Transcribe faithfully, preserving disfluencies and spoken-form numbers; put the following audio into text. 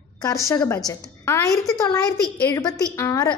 കർഷക ബജറ്റ്. ആയിരത്തി തൊള്ളായിരത്തി എഴുപത്തി ആറ്.